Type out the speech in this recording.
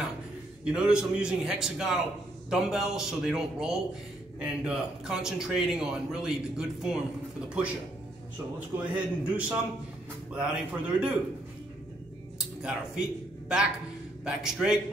You notice I'm using hexagonal dumbbells so they don't roll, and concentrating on really the good form for the push-up. So let's go ahead and do some without any further ado. Got our feet back, back straight.